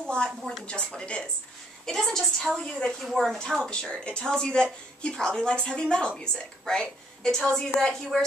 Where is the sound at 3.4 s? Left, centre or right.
Centre.